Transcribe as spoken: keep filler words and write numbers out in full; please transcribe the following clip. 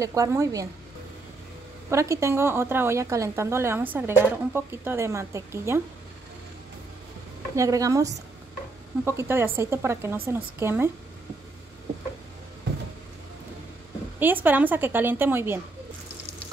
Licuar muy bien. Por aquí tengo otra olla calentando, le vamos a agregar un poquito de mantequilla. Le agregamos un poquito de aceite para que no se nos queme. Y esperamos a que caliente muy bien.